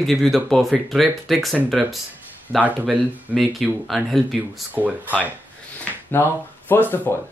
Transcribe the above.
Give you the perfect tricks and tips that will make you and help you score high. Now, first of all,